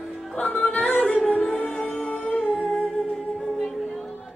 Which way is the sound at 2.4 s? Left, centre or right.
Centre.